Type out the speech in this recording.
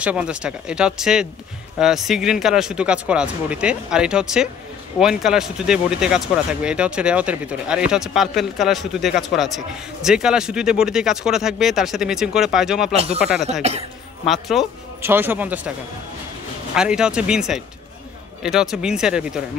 650 টাকা। এটা হচ্ছে sea green colour সুতো কাজ করা আছে বডিতে, আর এটা হচ্ছে ওয়াইন কালার সুতো দিয়ে বডিতে কাজ করা থাকবে। এটা হচ্ছে রেওয়াতের ভিতরে। আর এটা হচ্ছে পার্পেল কালার সুতো দিয়ে কাজ করা আছে। যে কালার সুতো দিয়ে বডিতে কাজ করা থাকবে তার সাথে ম্যাচিং করে পায়জামা প্লাস দোপাট্টাটা থাকবে, মাত্র 650 টাকা। আর এটা হচ্ছে বিন সাইড, এটা হচ্ছে বিন সাইডের ভিতরে।